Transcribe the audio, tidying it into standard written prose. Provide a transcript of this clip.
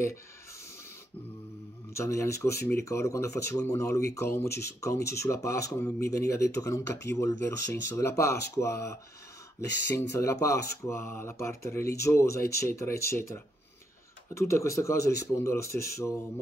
Già negli anni scorsi mi ricordo quando facevo i monologhi comici sulla Pasqua, mi veniva detto che non capivo il vero senso della Pasqua, l'essenza della Pasqua, la parte religiosa, eccetera, eccetera. A tutte queste cose rispondo allo stesso